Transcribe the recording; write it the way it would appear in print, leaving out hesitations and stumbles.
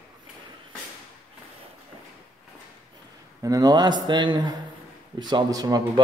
And then the last thing, we saw this from up above.